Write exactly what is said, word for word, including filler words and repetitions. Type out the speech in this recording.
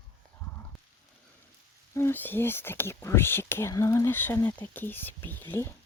Ось є такі кущики, але вони ще не такі спілі.